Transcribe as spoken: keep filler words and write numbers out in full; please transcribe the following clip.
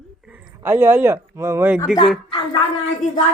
આલ્યો આલ્યો, મ- એક દીકરી. આમ જાને અહીંથી.